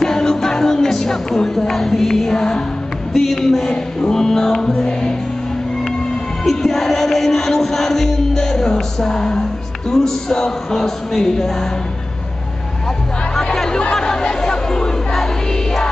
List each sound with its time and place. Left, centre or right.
0.0 s music: centre
6.4 s music: centre
13.7 s chatter: left